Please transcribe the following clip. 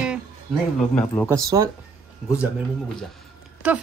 नए ब्लॉग में आप लोगों का स्वागत। घुस जा मेरे मुंह में घुस जा। तो।